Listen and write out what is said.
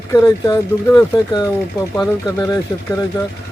शेतकऱ्याच्या दुग्ध व्यवसाय पालन करणाऱ्या शेतकऱ्याच्या.